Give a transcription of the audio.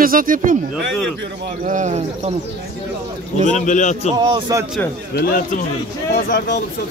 Mezat yapıyor mu? Yapıyorum. He, tamam. O benim veliahtım. O al satçı. Veliahtım o benim. Pazarda alıp.